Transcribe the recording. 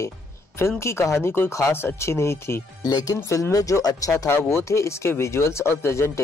Film की कहानी कोई खास अच्छी नहीं थी, लेकिन फिल्म में जो अच्छा था वो थे इसके विजुअल्स और प्रेजेंटेशन।